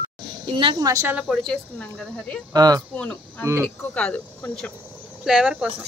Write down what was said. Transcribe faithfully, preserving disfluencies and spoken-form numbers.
ఇందాక మసాలా పొడి చేసుకున్నాం కదా హరి, స్పూను అంతే, ఎక్కువ కాదు, కొంచెం ఫ్లేవర్ కోసం.